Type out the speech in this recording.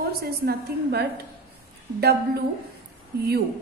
Force is nothing but W U.